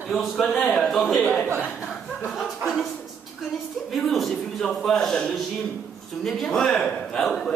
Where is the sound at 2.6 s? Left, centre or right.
Centre.